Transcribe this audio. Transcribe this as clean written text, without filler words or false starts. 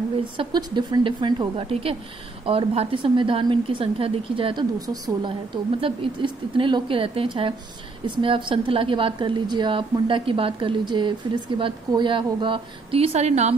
Language सब कुछ different different होगा, ठीक है। और भारतीय संविधान में इनकी संख्या देखी जाए तो 216 है। तो मतलब इतने लोग के रहते हैं, चाहे इसमें आप संथला की बात कर लीजिए, आप मुंडा की बात कर लीजिए, फिर इसके बाद कोया होगा, तो ये सारे नाम।